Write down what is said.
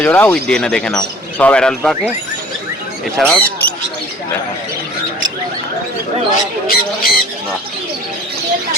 জোড়া with DNA দেখে নাও, সব অ্যাডাল্ট পাখি। এছাড়াও দেখো, বাহ।